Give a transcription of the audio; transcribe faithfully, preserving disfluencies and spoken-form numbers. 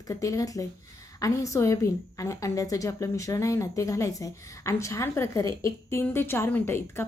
इतकं तेल घातलं आहे आणि सोयाबीन आणि अंड्याचं जे आपलं मिश्रण आहे ना ते घालायचं आहे आणि छान प्रकारे एक तीन ते चार मिनटं इतका.